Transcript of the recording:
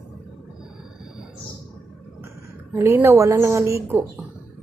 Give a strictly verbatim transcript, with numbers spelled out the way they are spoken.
Malinaw, walang nangaligo.